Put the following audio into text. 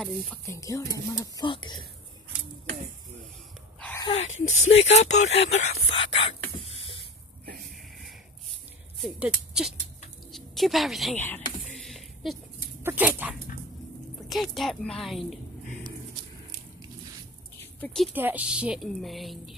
I didn't fucking kill that motherfucker. I didn't sneak up on that motherfucker. Just keep everything out of it. Just forget that. Forget that mind. Forget that shit in mind.